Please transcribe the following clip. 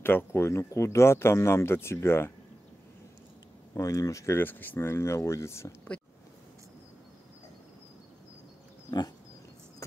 Такой, ну куда там нам до тебя? Ой, немножко резкость не наводится. О.